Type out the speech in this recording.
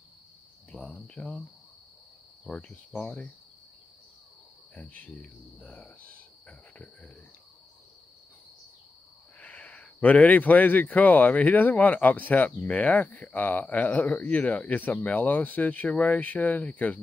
Blonde Joan, gorgeous body, and she lusts after Eddie. But Eddie plays it cool. I mean, he doesn't want to upset Mick. You know, it's a mellow situation because